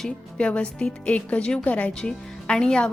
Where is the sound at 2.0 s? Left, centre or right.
Centre.